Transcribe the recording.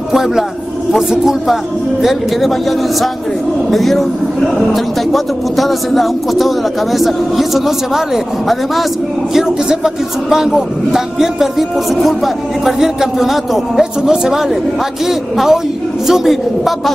Puebla, por su culpa, de él quedé bañado en sangre. Me dieron 34 puntadas a un costado de la cabeza y eso no se vale. Además, quiero que sepa que en Zumpango también perdí por su culpa y perdí el campeonato. Eso no se vale. Aquí, a hoy, Zumbi va a pagar.